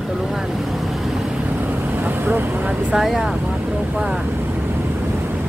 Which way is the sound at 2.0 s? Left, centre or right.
Right.